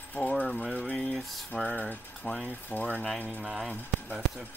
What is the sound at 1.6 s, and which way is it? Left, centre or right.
Speech, left.